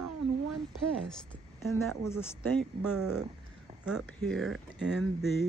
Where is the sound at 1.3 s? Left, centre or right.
Centre.